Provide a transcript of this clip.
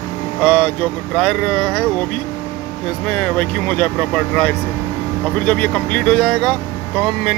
जो ड्रायर है वो भी इसमें वैक्यूम हो जाए प्रॉपर ड्रायर से। और फिर जब ये कंप्लीट हो जाएगा तो हम।